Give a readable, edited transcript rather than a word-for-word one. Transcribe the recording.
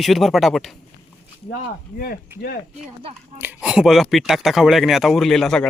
पिशवीत भर पटापट. या ये ये. हो बघा, पीठ टाकता खवळ्याक नाही आता उरलेला सगळा.